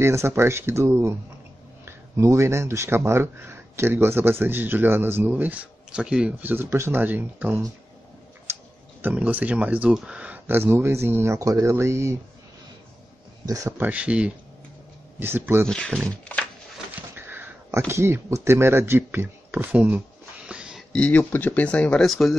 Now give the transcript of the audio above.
Nessa parte aqui do nuvem, né, do Shikamaru, que ele gosta bastante de olhar nas nuvens. Só que eu fiz outro personagem, então também gostei demais das nuvens em aquarela e dessa parte desse plano aqui também. Aqui o tema era deep, profundo. E eu podia pensar em várias coisas.